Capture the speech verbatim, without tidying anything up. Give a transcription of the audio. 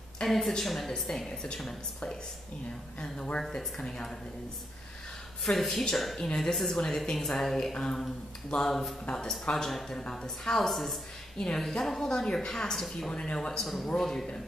And it's a tremendous thing. It's a tremendous place, you know, and the work that's coming out of it is for the future. You know, this is one of the things I um, love about this project and about this house is, you know, you gotta hold on to your past if you wanna know what sort of world you're gonna